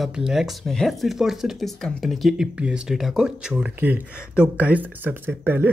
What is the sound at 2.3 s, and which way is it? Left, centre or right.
Speech, centre.